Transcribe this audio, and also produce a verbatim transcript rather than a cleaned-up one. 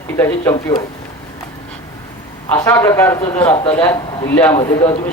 की त्याची चमची व्हायची. अशा प्रकारचं जर आपल्याला जिल्ह्यामध्ये जेव्हा तुम्ही.